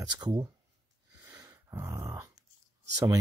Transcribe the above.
That's cool. So many.